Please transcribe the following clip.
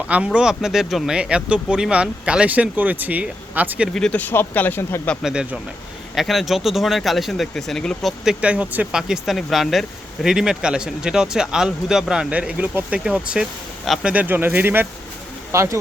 আমরাও আপনাদের জন্য এত পরিমাণ কালেকশন করেছি, আজকের ভিডিওতে সব কালেকশন থাকবে আপনাদের জন্য। এখানে যত ধরনের কালেকশন দেখতেছেন এগুলো প্রত্যেকটাই হচ্ছে পাকিস্তানি ব্র্যান্ডের রেডিমেড কালেকশন, যেটা হচ্ছে আল হুদা ব্র্যান্ডের। এগুলো প্রত্যেকটা হচ্ছে আপনাদের জন্য রেডিমেড পার্টি।